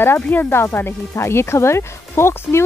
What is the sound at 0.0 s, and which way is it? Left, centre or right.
Speech, left.